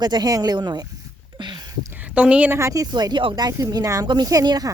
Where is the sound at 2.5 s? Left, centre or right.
Right.